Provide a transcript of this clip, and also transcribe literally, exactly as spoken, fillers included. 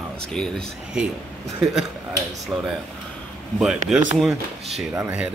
I was scared as hell. I had to slow down. But this one, shit, I done had